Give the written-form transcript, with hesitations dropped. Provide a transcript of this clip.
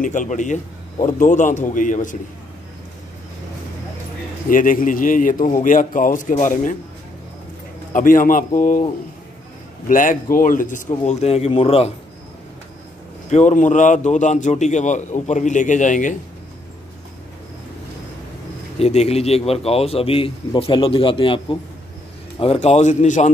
निकल पड़ी है और दो दांत हो गई है बछड़ी। ये देख लीजिए, ये तो हो गया काउस के बारे में। अभी हम आपको ब्लैक गोल्ड जिसको बोलते हैं कि मुर्रा, प्योर मुर्रा, दो दांत जोटी के ऊपर भी लेके जाएंगे। ये देख लीजिए एक बार काउस। अभी बफेलो दिखाते हैं आपको। अगर काउस इतनी शानदार।